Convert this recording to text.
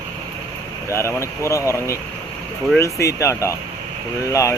ഒരു അരമണിക്കൂർ ഉറങ്ങി. ഫുൾ സീറ്റാട്ടോ, ഫുൾ ആൾ.